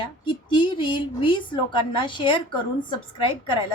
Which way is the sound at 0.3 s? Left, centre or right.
Centre.